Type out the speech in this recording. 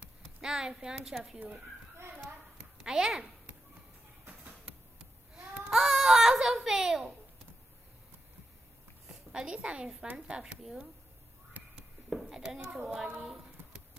Now I'm in front of you. No, you're not. I am. No. Oh, I also failed. At least I'm in front of you. I don't need to worry.